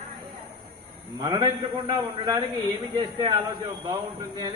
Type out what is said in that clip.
మరణించకుండా ఉండడానికి ఏమి చేస్తే ఆలోచన బాగుంటుంది అని.